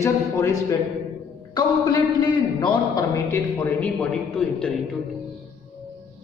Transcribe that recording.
Reserve forests were completely not permitted for anybody to enter into it.